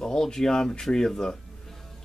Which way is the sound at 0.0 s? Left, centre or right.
Centre.